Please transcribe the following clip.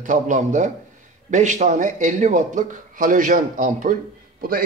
Tablamda 5 tane 50 wattlık halojen ampul. Bu da